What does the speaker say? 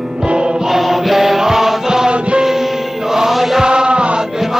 عقاب آزادی آید.